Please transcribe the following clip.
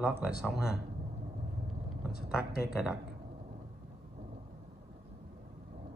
Load lại sóng ha. Mình sẽ tắt cái cài đặt.